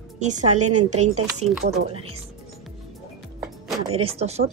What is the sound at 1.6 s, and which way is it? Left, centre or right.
Speech, right.